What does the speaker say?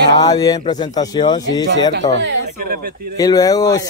Ah, bien, presentación, sí, cierto. Hay que repetir. Y luego.